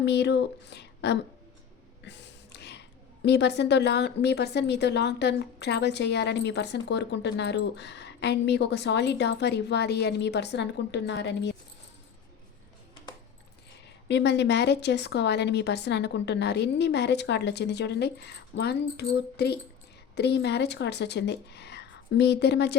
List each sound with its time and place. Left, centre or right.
0.0 s a woman's voice: left
2.0 s a sound: left
3.2 s a woman's voice: left
13.8 s a woman's voice: left